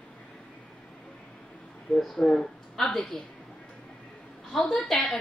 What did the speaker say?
Yes ma'am. अब देखिए how the